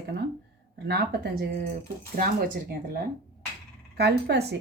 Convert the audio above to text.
ஒரு 45 கிராம் வச்சுருக்கேன். அதில் கல்பாசி.